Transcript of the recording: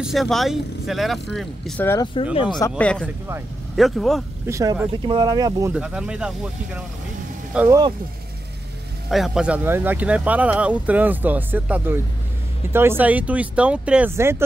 Você vai. Acelera firme. Acelera firme mesmo, sapeca. Não, você que vai. Eu que vou? Ixi, eu vou ter que mandar na minha bunda. Tá no meio da rua aqui, gravando vídeo. Tá louco? Aí, rapaziada, aqui não é para o trânsito, ó. Você tá doido. Então é isso aí, Twistão 300.